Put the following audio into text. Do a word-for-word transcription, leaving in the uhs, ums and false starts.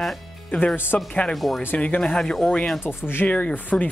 There's subcategories. You know, you're gonna have your Oriental Fougere, your Fruity